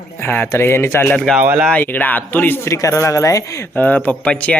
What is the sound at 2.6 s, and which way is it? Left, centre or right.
Speech, left.